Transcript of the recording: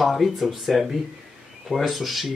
Šarica u sebi koje su.